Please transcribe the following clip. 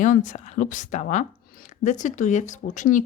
Lub stała, decyduje współczynnik.